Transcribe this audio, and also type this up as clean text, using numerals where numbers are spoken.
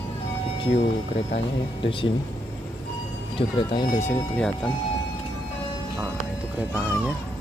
Video keretanya ya dari sini. Video keretanya dari sini kelihatan. Nah, itu keretanya.